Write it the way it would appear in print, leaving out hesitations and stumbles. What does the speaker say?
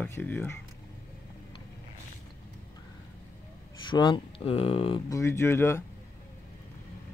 Ediyor. Şu an bu videoyla.